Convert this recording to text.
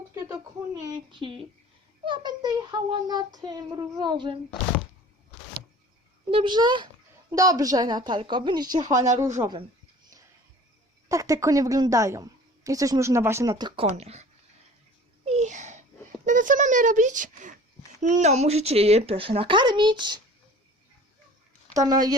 Słodkie to koniki. Ja będę jechała na tym różowym. Dobrze? Dobrze, Natalko, będziesz jechała na różowym. Tak te konie wyglądają. Jesteśmy już właśnie na tych koniach. I no to co mamy robić? No, musicie je pierwsze nakarmić. Tam.